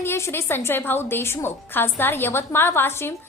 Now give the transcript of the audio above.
श्री संजय भाऊ देशमुख, खासदार, यवतमाळ वाशिम.